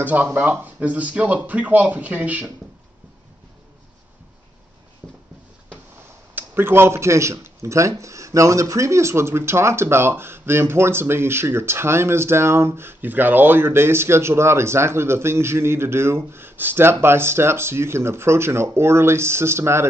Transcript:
To talk about is the skill of prequalification. Prequalification, okay? Now, in the previous ones, we've talked about the importance of making sure your time is down, you've got all your days scheduled out, exactly the things you need to do, step by step, so you can approach in an orderly, systematic